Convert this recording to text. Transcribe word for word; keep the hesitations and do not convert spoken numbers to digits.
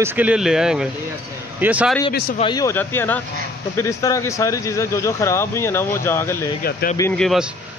इसके लिए ले आएंगे। ले आते हैं। ये सारी अभी सफाई हो जाती है ना, तो फिर इस तरह की सारी चीज़ें जो जो ख़राब हुई हैं ना, वो जाकर ले के आते हैं। अभी इनके बस।